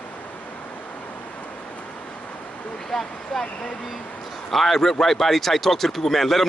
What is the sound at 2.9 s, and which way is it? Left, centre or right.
Speech, centre.